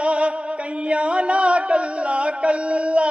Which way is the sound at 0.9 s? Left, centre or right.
Right.